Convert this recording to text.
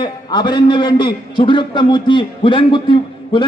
അപരന് വേണ്ടി ചുടുരക്തമൂറ്റി കുലം.